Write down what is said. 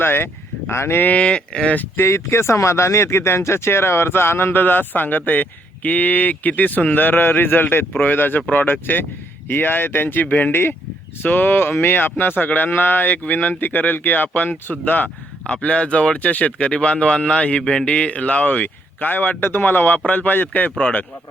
आहे आणि ते इतके समाधानी आहेत की त्यांच्या चेहऱ्यावरचा आनंद जास्त सांगत आहे की किती सुंदर रिझल्ट आहेत प्रोवेदाच्या प्रॉडक्टचे. ही आहे त्यांची भेंडी. सो मी आपणा सगळ्यांना एक विनंती करेल की आपण सुद्धा आपल्या जवळच्या शेतकरी बांधवांना ही भेंडी लावावी. काय वाटतं तुम्हाला, वापरायला पाहिजेत काय प्रॉडक्ट?